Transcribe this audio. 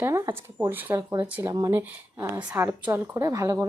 না আজকে পরিষ্কার করেছিলাম, মানে সার্ফ জল করে ভালো করে।